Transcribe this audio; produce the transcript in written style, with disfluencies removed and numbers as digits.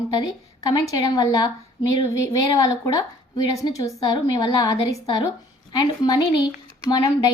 ఉంటుంది. కమెంట్ చేయడం వల్ల మీరు వేరే వాళ్ళు కూడా వీడియోస్ని చూస్తారు, మీ వల్ల ఆదరిస్తారు. అండ్ మనీని మనం.